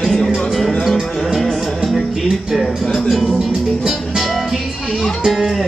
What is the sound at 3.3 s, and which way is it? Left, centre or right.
Music, centre.